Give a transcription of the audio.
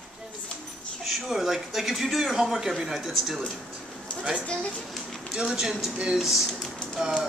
Sure, like if you do your homework every night, that's diligent. What is diligent? Diligent is.